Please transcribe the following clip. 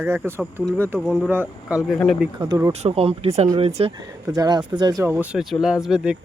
একে একে সব তুলবে। তো বন্ধুরা, কালকে এখানে বিখ্যাত road show competition রয়েছে, তো যারা আসতে চাইছে অবশ্যই চলে আসবে দেখতে।